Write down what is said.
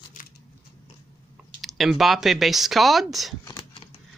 Mbappe base card.